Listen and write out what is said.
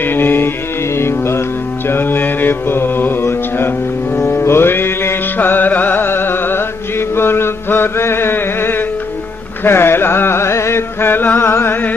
কঞ্চলের বোঝা বইলি সারা জীবন ধরে খেলায় খেলায়।